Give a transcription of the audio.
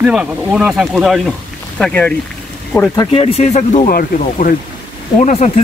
で、まあ、このオーナーさんこだわりの竹槍。これ竹槍製作動画あるけど、これオーナーさん手